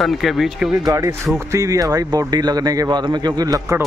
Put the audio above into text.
Ton के बीच, क्योंकि गाड़ी सूखती भी है भाई बॉडी लगने के बाद में, क्योंकि लक्कड़।